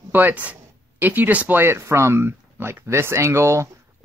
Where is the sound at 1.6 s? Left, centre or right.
Right.